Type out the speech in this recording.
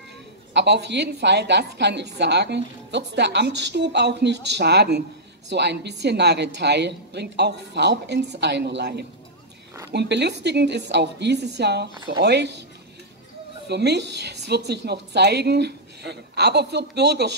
Aber auf jeden Fall, das kann ich sagen, wird's der Amtsstub auch nicht schaden. So ein bisschen Narretei bringt auch Farb ins Einerlei. Und belustigend ist auch dieses Jahr für euch, für mich, es wird sich noch zeigen, aber für die Bürger.